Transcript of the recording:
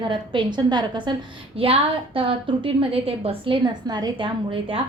घरात पेन्शनधारक असेल, या त्रुटींमध्ये ते बसले नसणारे, त्यामुळे त्या.